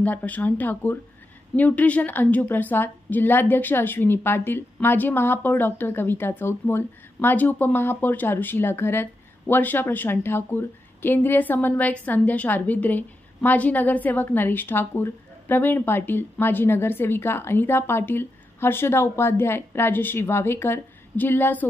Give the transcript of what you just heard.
आमदार प्रशांत ठाकूर, न्यूट्रिशन अंजू प्रसाद, जिल्हाध्यक्ष अश्विनी पाटील, माजी महापौर डॉक्टर कविता चौतमोल, माजी उपमहापौर चारुशीला घरत, वर्षा प्रशांत ठाकूर, केंद्रीय समन्वयक संध्या शारबिद्रे, माजी नगरसेवक नरेश ठाकूर, प्रवीण पाटील, माजी नगरसेविका अनिता पाटील, हर्षदा उपाध्याय, राजश्री वावेकर, जिल्हा.